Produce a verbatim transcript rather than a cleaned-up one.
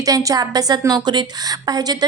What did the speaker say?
त्यांच्या अभ्यासात, नोकरीत पाहिजे. तर.